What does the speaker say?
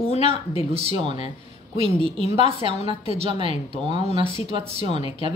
Una delusione. Quindi in base a un atteggiamento o a una situazione che